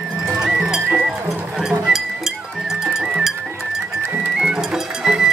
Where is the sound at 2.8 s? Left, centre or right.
Centre.